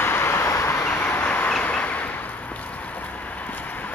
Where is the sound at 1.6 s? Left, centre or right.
Left.